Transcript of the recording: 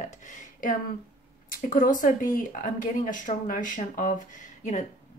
It could also be, I'm getting a strong notion of, you know,